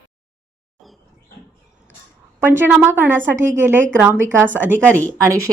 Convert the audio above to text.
पंचनामा करण्यासाठी गेले ग्रामविकास अधिकारी आणि.